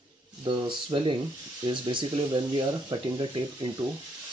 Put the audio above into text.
The swelling is basically when we are cutting the tape into.